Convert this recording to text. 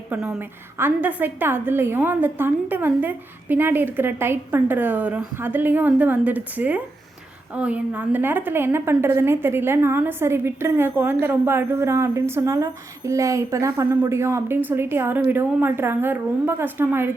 பண்ணுவோமே அந்த செட்டு அதுலேயும் அந்த தண்டு வந்து பின்னாடி இருக்கிற டைட் பண்ணுற ஒரு அதுலேயும் வந்து வந்துடுச்சு. அந்த நேரத்தில் என்ன பண்ணுறதுனே தெரியல. நானும் சரி விட்டுருங்க, குழந்த ரொம்ப அழுவுறான் அப்படின்னு சொன்னாலும் இல்லை இப்போ தான் பண்ண முடியும் அப்படின்னு சொல்லிட்டு யாரும் விடவும் மாட்றாங்க. ரொம்ப கஷ்டமாயிடுச்சு.